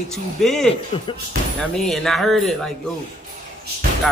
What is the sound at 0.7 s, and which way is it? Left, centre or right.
Speech, left.